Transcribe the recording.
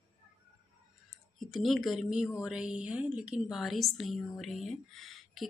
इतनी गर्मी हो रही है लेकिन बारिश नहीं हो रही है कि।